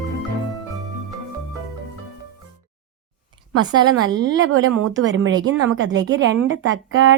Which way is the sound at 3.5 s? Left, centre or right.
Centre.